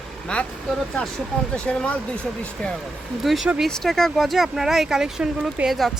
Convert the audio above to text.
মাত্র 450-এর মাল 220 টাকা করে। 220 টাকা গজে আপনারা এই কালেকশনগুলো পেয়ে যাচ্ছেন।